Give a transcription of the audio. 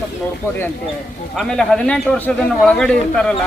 ಸ್ವಲ್ಪ ನೋಡ್ಕೋರಿ ಅಂತೇಳಿ. ಆಮೇಲೆ 18 ವರ್ಷದ ಒಳಗಡೆ ಇರ್ತಾರಲ್ಲ.